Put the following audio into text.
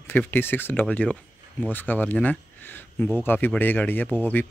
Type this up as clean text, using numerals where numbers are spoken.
5600 वो उसका वर्जन है। वो काफ़ी बड़ी गाड़ी है, वो अभी।